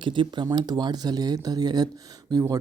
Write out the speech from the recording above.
किती प्रमाणात वाढ झाली आहे. तर यात मी.